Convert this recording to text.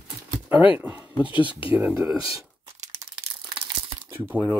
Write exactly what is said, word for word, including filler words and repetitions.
All right, let's just get into this. two point oh.